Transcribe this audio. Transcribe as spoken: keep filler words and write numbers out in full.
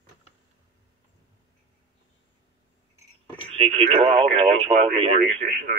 C Q twelve, hello twelve meters.